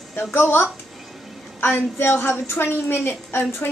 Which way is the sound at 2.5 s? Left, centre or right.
Left.